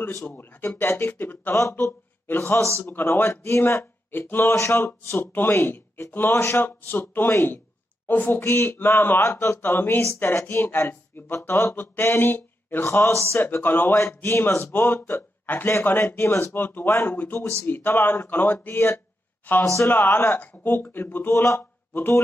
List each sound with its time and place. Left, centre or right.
0.3 s speech: left
1.6 s speech: left
4.8 s speech: left
8.4 s speech: left
12.8 s speech: left
13.3 s speech: left
13.9 s speech: left
14.7 s speech: left
19.6 s speech: left
19.9 s speech: left